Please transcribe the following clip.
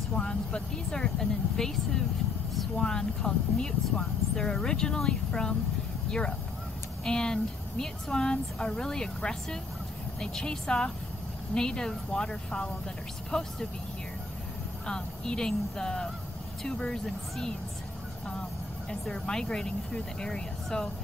Swans, but these are an invasive swan called mute swans. They're originally from Europe, and mute swans are really aggressive. They chase off native waterfowl that are supposed to be here, eating the tubers and seeds as they're migrating through the area. So